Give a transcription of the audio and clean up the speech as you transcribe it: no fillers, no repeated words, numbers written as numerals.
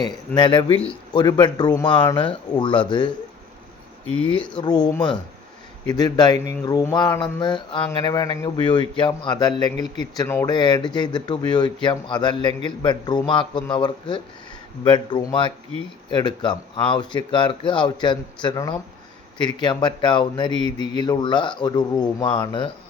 നിലവിൽ ഒരു ബെഡ്റൂമാണ് ഉള്ളത്. ഈ റൂം ഇത് ഡൈനിങ് റൂമാണെന്ന് അങ്ങനെ വേണമെങ്കിൽ ഉപയോഗിക്കാം, അതല്ലെങ്കിൽ കിച്ചണോട് ആഡ് ചെയ്തിട്ട് ഉപയോഗിക്കാം, അതല്ലെങ്കിൽ ബെഡ്റൂമാക്കുന്നവർക്ക് ബെഡ്റൂമാക്കി എടുക്കാം. ആവശ്യക്കാർക്ക് ആവശ്യാനുസരണം തിരിക്കാൻ പറ്റാവുന്ന രീതിയിലുള്ള ഒരു റൂമാണ്.